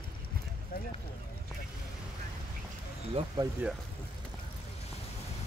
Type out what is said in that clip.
Love by Deer.